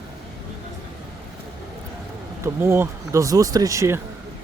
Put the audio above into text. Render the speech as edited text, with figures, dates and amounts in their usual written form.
Тому до зустрічі.